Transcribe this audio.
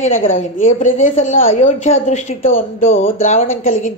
నగరం అయింది. ఏ ప్రదేశంలో అయోధ్య దృష్టితో ఉందో ద్రావణం కలిగించే.